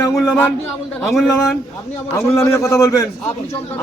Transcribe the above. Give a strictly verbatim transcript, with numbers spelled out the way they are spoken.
আঙুল নামান, আঙুল নামান, আঙুল নামিয়ে কথা বলবেন। আপনি চমকাবেন।